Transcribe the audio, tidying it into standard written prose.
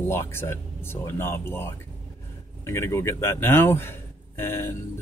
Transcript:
Lockset, so a knob lock. I'm gonna go get that now and